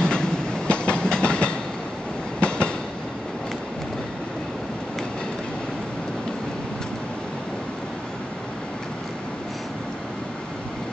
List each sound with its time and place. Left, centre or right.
0.0 s train: centre